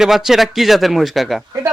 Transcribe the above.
পাচ্ছি এটা কি জাতের মহিষ কাকা? এটা।